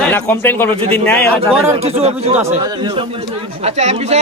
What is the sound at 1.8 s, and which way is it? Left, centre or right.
Speech, centre.